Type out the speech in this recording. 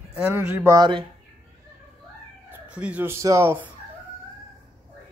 Energy body. Please yourself.